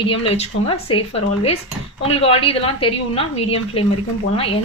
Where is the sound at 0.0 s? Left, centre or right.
Centre.